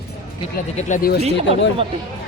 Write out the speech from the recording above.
કેટલાથી કેટલા દિવસ થઈ તો બોલ.